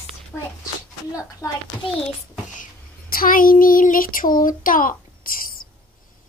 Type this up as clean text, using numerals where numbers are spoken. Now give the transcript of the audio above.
Which look like these tiny little dots.